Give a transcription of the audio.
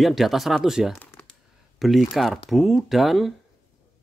Di atas 100 ya. Beli karbu dan.